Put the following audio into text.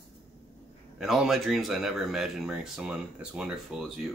In all my dreams, I never imagined marrying someone as wonderful as you.